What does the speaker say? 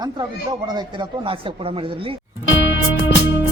ನಂತರ ವಿಗ್ರಹ ಒಡೆದಾಕಿರ ಅಥವಾ ನಾಶ ಕೂಡ ಮಾಡಿದ್ರಲ್ಲಿ.